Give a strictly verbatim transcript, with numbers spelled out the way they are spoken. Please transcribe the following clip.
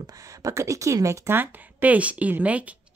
Bakın iki ilmekten beş ilmek.